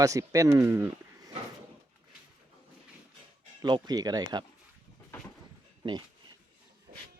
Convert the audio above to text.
ว่าสิเป็น ลกพี้ก็ได้ครับ นี่